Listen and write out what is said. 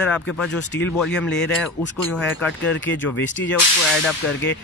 आपके पास जो steel volume layer है उसको जो है कट करके जो वेस्टेज है उसको ऐड अप करके।